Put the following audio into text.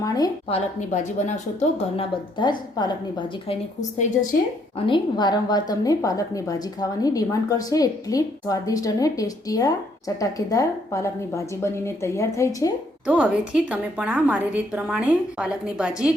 પ્રમાણે પાલકની ભાજી બનાવશો તો ઘરના બધા જ પાલકની ભાજી ખાઈને ખુશ થઈ જશે અને વારંવાર તમને પાલકની ભાજી ખાવાની ડિમાન્ડ કરશે. એટલી સ્વાદિષ્ટ અને ટેસ્ટી આ ચટાકેદાર પાલકની ભાજી બનીને તૈયાર થઈ છે. તો હવેથી તમે પણ આ મારી રીત પ્રમાણે પાલકની ભાજી